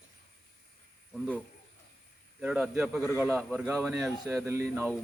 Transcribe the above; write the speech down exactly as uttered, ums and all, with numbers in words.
ಒಂದು ಎರಡು ಅಧ್ಯಾಪಕರುಗಳ ವರ್ಗಾವಣೆಯ ವಿಷಯದಲ್ಲಿ ನಾವು.